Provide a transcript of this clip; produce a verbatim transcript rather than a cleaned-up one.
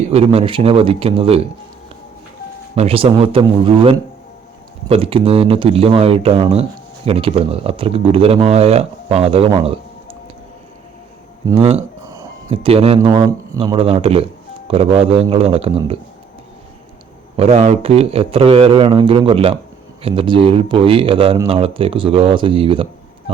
ഒരു മനുഷ്യനെ വധിക്കുന്നത് മനുഷ്യ സമൂഹത്തെ മുഴുവൻ വധിക്കുന്നതിന് തുല്യമായിട്ടാണ് ഗണിക്കപ്പെടുന്നത്. അത്രയ്ക്ക് ഗുരുതരമായ പാതകമാണത്. ഇന്ന് നിത്യേന എന്നോണം നമ്മുടെ നാട്ടിൽ കൊലപാതകങ്ങൾ നടക്കുന്നുണ്ട്. ഒരാൾക്ക് എത്ര പേരെ വേണമെങ്കിലും കൊല്ലാം, എന്നിട്ട് ജയിലിൽ പോയി ഏതാനും നാളത്തേക്ക് സുഖവാസ ജീവിതം.